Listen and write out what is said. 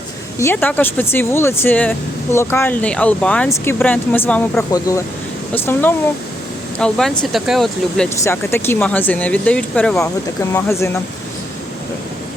Є також по цій вулиці локальний албанський бренд, ми з вами проходили. В основному албанці таке от люблять всяке, такі магазини, віддають перевагу таким магазинам.